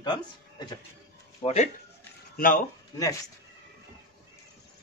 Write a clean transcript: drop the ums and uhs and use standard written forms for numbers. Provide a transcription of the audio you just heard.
Becomes adjective. Got it? Now next.